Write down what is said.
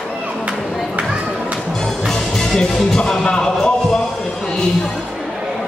Ke kiʻi fakamāʻopoʻopo atu e kiʻi